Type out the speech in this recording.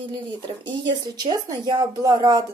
И, если честно, я была рада.